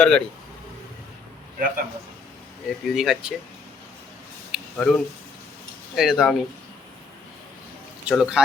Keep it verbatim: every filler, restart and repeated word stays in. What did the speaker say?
তরকারি এ পিউদি খাচ্ছে, অরুণ, এটা তো আমি। চলো খাই।